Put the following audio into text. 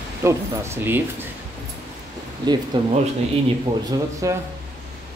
Тут у нас лифт. Лифтом можно и не пользоваться.